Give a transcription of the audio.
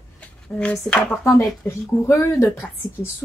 C'est important d'être rigoureux, de pratiquer souvent.